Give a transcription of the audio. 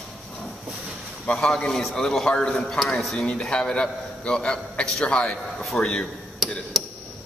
Mahogany is a little harder than pine, so you need to have it up, go up extra high before you hit it.